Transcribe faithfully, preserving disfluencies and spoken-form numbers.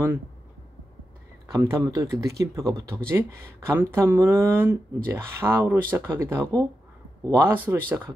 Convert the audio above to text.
감탄문 또 이렇게 느낌표가 붙어, 그지? 감탄문은 이제 how로 시작하기도 하고 what으로 시작하기도.